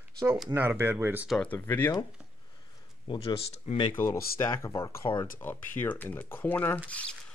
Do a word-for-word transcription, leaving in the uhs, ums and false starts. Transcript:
So, not a bad way to start the video. We'll just make a little stack of our cards up here in the corner.